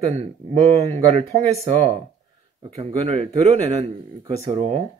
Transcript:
어떤 뭔가를 통해서 경건을 드러내는 것으로.